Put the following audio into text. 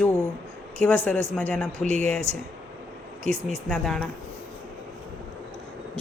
જુઓ, કેવા સરસ મજાના ફૂલી ગયા છે કિસમિસના દાણા.